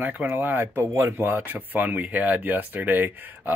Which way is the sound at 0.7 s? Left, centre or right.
Right.